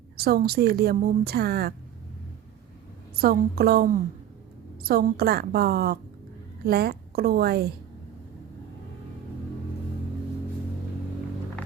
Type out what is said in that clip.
ทรงสี่เหลี่ยมมุมฉาก ทรงกลม ทรงกระบอก และกรวย